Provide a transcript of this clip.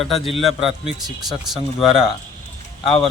જિલ્લા પ્રાથમિક શિક્ષક સંઘ દ્વારા આ